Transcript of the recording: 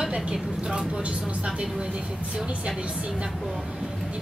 Perché purtroppo ci sono state due defezioni, sia del sindaco di